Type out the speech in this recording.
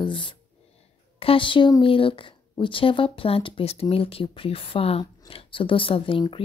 Cashew milk, whichever plant-based milk you prefer. So those are the ingredients.